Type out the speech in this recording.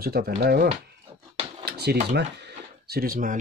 तपाईँहरूलाई हो। सिरिजमा।